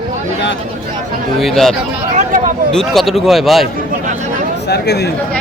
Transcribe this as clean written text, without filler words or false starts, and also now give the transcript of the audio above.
দুই দাঁত। দুধ কতটুকু হয় ভাই? 4 কেজি।